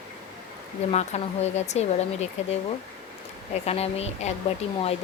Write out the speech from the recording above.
যে মাখানো হয়ে গেছে, এবার আমি রেখে দেব। এখানে আমি এক বাটি ময়দা।